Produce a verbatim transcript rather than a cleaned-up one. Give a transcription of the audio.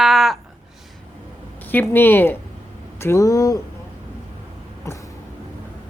คลิปนี้ ถึง